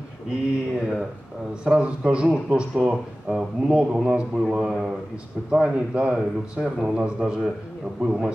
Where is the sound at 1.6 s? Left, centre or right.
Centre.